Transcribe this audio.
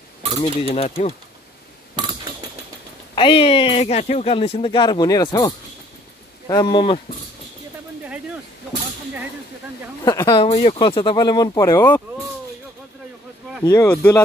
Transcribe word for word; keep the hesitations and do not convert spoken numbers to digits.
हामी दुईजना थियौँ। ए गाँठे उकालो निस्किनु त गाह्रो हुने रहेछ हौ। आमामा, यता पनि देखाइदिनुहोस्, यो खोज पनि देखाइदिनुहोस्, त्यता पनि देखाउनु। आमा यो खोल्सा तपाईँलाई मन पर्यो हो? यो दुला।